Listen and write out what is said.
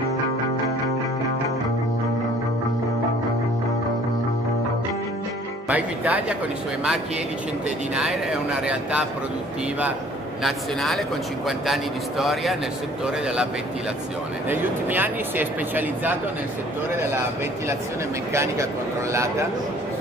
Maico Italia con i suoi marchi Elicent e Dinair è una realtà produttiva nazionale con 50 anni di storia nel settore della ventilazione. Negli ultimi anni si è specializzato nel settore della ventilazione meccanica controllata.